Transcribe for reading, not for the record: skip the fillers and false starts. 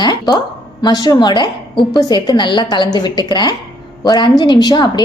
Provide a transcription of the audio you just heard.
இப்போ மஷ்ரூமோட உப்பு சேர்த்து நல்லா கலந்து விட்டுக்கிறேன். ஒரு 5 நிமிஷம் அப்படியே.